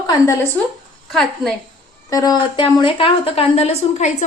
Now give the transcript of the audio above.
कांदा लसूण खात नाही. तर त्यामुळे काय होतं, कांदा लसूण खायचं.